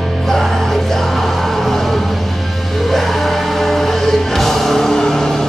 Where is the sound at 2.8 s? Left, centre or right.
Centre.